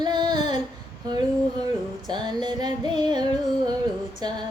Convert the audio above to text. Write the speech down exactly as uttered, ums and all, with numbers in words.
लाल, हळूहळू चाल राधे हळूहळू चाल.